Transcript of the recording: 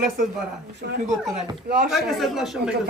Lesz az Balázs, csak nyugodtan egyed. Lassan. Megeszed lassan, meg.